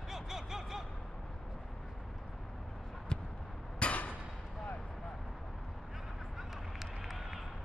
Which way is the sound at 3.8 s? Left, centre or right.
Left.